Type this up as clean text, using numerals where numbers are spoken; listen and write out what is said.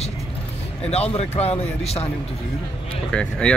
En de andere kranen, ja, die staan nu om te verhuren. Oké, en jij